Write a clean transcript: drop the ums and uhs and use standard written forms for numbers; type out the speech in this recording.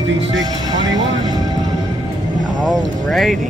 5621. All righty.